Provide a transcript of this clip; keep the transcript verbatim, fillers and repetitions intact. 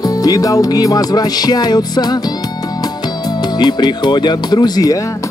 И долги возвращаются, и приходят друзья.